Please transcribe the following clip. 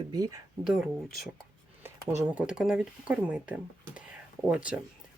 Собі до ручок. Можемо котика навіть покормити. Отже,